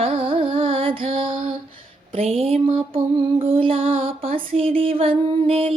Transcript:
రాధా ప్రేమ పొంగులా పసిడి వన్నె.